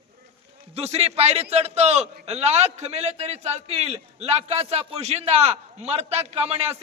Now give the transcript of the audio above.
दुसरी पायरी चढतो, लाख मेले तरी चालतील, लाखाचा पोशिंदा मरता कामाने.